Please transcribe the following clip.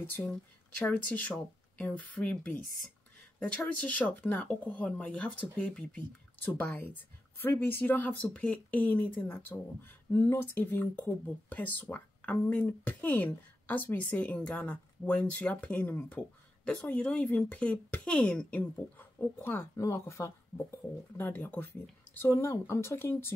Between charity shop and freebies. The charity shop now, you have to pay BP to buy it. Freebies, you don't have to pay anything at all. Not even kobo, peswa. I mean, pain, as we say in Ghana, when you are paying mpo. This one, you don't even pay pain mpo. Okwa no wakofa boko na de akɔfie. So now I'm talking to